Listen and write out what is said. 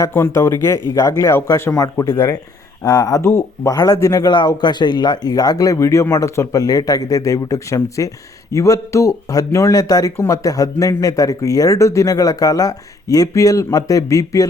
ಹಾಕುವಂಥವರಿಗೆ ಈಗಾಗಲೇ ಅವಕಾಶ ಮಾಡಿಕೊಟ್ಟಿದ್ದಾರೆ. ಅದು ಬಹಳ ದಿನಗಳ ಅವಕಾಶ ಇಲ್ಲ. ಈಗಾಗಲೇ ವಿಡಿಯೋ ಮಾಡೋದು ಸ್ವಲ್ಪ ಲೇಟ್ ಆಗಿದೆ, ದಯವಿಟ್ಟು ಕ್ಷಮಿಸಿ. ಇವತ್ತು 17ನೇ ತಾರೀಕು ಮತ್ತು 18ನೇ ತಾರೀಕು 2 ದಿನಗಳ ಕಾಲ APL ಮತ್ತು BPL.